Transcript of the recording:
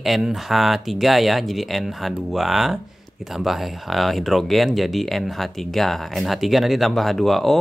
NH3 ya, jadi NH2 ditambah hidrogen jadi NH3. NH3 nanti tambah H2O